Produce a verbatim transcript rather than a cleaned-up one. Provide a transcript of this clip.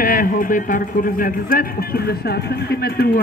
Hobby Parkour Z Z, osmdesát centimetrů.